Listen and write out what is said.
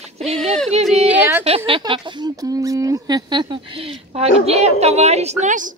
Привет, привет. А где товарищ наш?